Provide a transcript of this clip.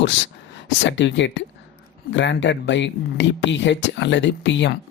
Course certificate granted by DPH அல்லது PM.